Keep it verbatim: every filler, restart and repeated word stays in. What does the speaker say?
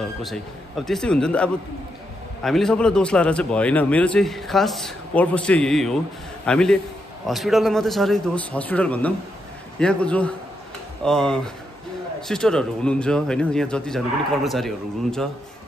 कसै। अब त्यस्तै हुन्छ नि त। अब हामीले सबैलाई दोष लाएर चाहिँ भएन। मेरो चाहिँ खास पर्पस चाहिँ यही हो, हामीले हस्पिटललाई मात्रै साह्रै दोष, हस्पिटल भन्दा पनि यहाँको जो सिस्टरहरू हुनुहुन्छ होइन, यहाँ जतिजना पनि कर्मचारीहरू हुनुहुन्छ।